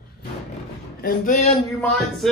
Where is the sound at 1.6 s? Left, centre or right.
Centre.